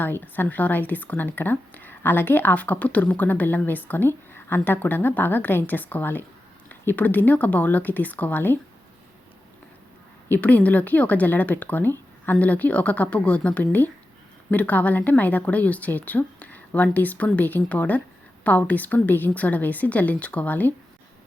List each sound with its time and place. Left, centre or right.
0.0 s a woman's voice: left
10.2 s speech: left